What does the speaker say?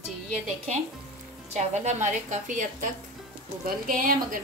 जी ये देखें, चावल हमारे काफ़ी हद तक उबल गए हैं, मगर।